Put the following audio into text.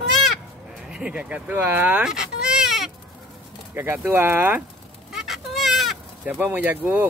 Kakak tua. Kakak tua. Siapa mau jagung?